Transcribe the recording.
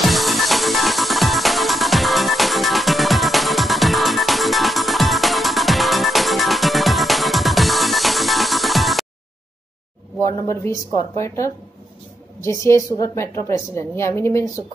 Ward number 20 corporator, JCI Surat metro president Yaminiben.